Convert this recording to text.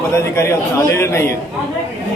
पदाधिकारी अजून आलेले नाही आहेत.